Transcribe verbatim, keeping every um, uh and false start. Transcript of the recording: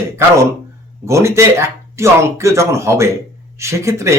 কারণ গণিতে একটি অঙ্ক যখন হবে, সেক্ষেত্রে।